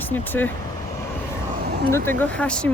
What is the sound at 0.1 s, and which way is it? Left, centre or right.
Speech, centre.